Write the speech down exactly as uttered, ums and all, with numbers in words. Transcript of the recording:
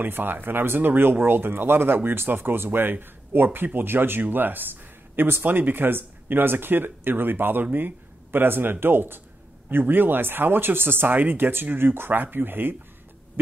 twenty-five, and I was in the real world, and a lot of that weird stuff goes away, or people judge you less. It was funny because, you know, as a kid, it really bothered me, but as an adult, you realize how much of society gets you to do crap you hate.